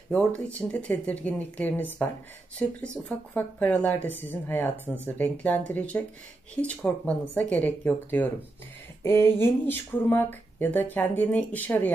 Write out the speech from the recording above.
Yorduğu için de tedirginlikleriniz var. Sürpriz ufak ufak paralar da sizin hayatınızı renklendirecek. Hiç korkmanıza gerek yok diyorum. Yeni iş kurmak ya da kendine iş arayan